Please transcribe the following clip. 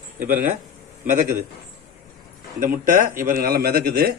இப்போ பாருங்க, மிதக்குது இந்த முட்டை. இப்போ பாருங்க, நல்லா மிதக்குது.